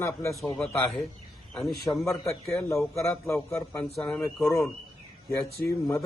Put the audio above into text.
आपल्या सोबत आहे आणि 100% लवकरात लवकर पंचनामे करून याची मदत.